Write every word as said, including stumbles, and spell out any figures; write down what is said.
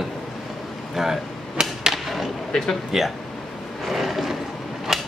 Alright. Take spin? Yeah.